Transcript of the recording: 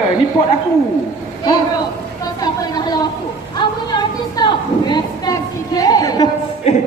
Ni pot aku. Eh bro, kau siapa nak halau aku? Aku ni artis tau. Respect sikit. Eh.